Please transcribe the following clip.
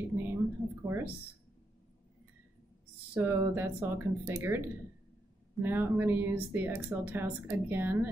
Name, of course. So that's all configured. Now I'm going to use the XLTask again,